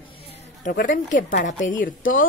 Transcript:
Recuerden que para pedir todo